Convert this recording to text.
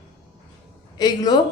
এইগুলো।